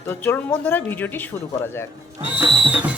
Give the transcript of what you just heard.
তো চলুন বন্ধুরা, ভিডিওটি শুরু করা যাক।